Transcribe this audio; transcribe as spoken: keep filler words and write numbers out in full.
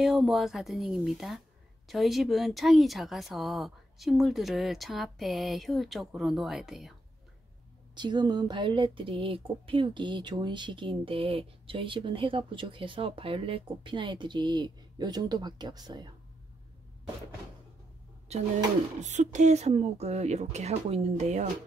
모아 가드닝입니다. 저희 집은 창이 작아서 식물들을 창 앞에 효율적으로 놓아야 돼요. 지금은 바이올렛들이 꽃 피우기 좋은 시기인데 저희 집은 해가 부족해서 바이올렛 꽃 핀 아이들이 요 정도밖에 없어요. 저는 수태 삽목을 이렇게 하고 있는데요.